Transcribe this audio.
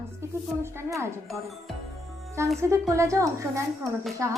সাংস্কৃতিক অনুষ্ঠানের আয়োজন করেন। সাংস্কৃতিক কোলাজে অংশ নেন প্রণতি সাহা।